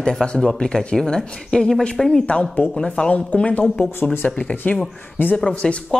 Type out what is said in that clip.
Interface do aplicativo, né? E a gente vai experimentar um pouco, né? Comentar um pouco sobre esse aplicativo, dizer para vocês qual